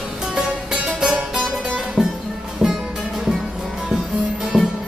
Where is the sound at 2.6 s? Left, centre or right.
Centre.